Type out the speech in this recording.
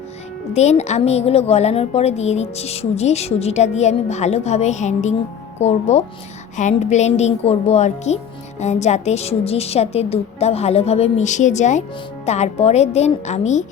দেন আমি এগুলো গলানোর পরে দিয়ে দিচ্ছি সুজি। সুজিটা দিয়ে আমি ভালোভাবে হ্যান্ডিং করব, হ্যান্ড ব্লেন্ডিং করব আর কি, যাতে সুজির সাথে দুধটা ভালোভাবে মিশে যায়। তারপরে দেন আমি